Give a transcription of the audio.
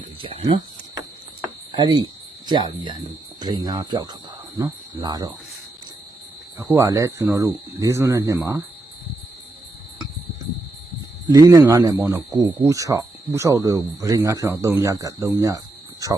လို့ကြာနော်အဲ့ဒီကြာပြီးတာနော်ဘရိတ်ငါးပျောက်ထွက်သွားနော်လာတော့အခုကလည်းကျွန်တော်တို့လေးစွန်းတဲ့နှစ်မှာ4နဲ့5နဲ့ပေါင်းတော့9 9 6 9 6တော့ဘရိတ်ငါးဖြောင်း3ညက3ည6။